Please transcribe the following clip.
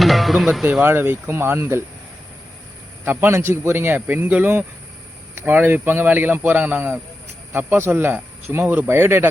குடும்பத்தை வாழ வைக்கும் ஆண்கள். தப்பாக நினச்சிக்க போகிறீங்க, பெண்களும் வாழ வைப்பாங்க, வேலைக்கெல்லாம் போகிறாங்க. நாங்கள் தப்பாக சொல்ல, சும்மா ஒரு பயோடேட்டா.